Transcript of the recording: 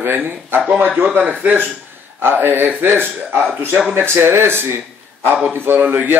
Ακόμα και όταν εχθές τους έχουν εξαιρέσει από τη φορολογία.